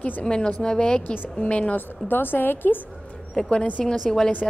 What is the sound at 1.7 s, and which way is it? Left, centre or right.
A woman's voice, left.